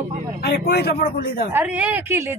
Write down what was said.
अरे कोई कपड़ा को लीधा? अरे एक ही ले।